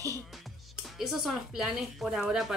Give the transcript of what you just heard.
Esos son los planes por ahora para